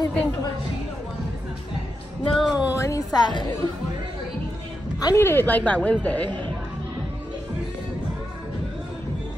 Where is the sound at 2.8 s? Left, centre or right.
Left.